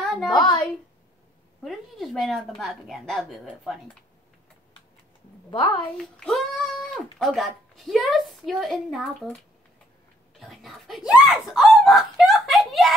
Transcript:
Bye. What if you just ran out the map again? That'd be a bit funny. Bye. Oh god. Yes, you're in lava. You're in lava. Yes! Oh my god! Yes!